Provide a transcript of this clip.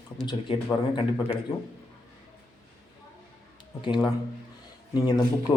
அப்படின்னு சொல்லி கேட்டு பாருங்கள், கண்டிப்பாக கிடைக்கும். ஓகேங்களா? நீங்கள் இந்த புக்கு.